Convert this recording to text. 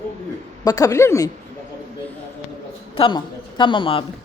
Bakabilir miyim? Tamam. Tamam abi.